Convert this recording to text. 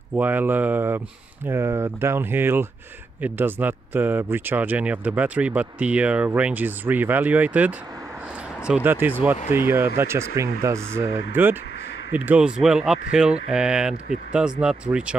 While downhill it does not recharge any of the battery, but the range is reevaluated. So that is what the Dacia Spring does good. It goes well uphill and it does not recharge.